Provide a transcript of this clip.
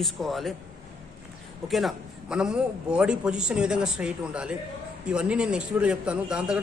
తీసుకోవాలి. ఓకేనా? మనము బాడీ పొజిషన్ ఏ విధంగా స్ట్రైట్ ఉండాలి, ఇవన్నీ నేను నెక్స్ట్ వీడియో చెప్తాను. దాని.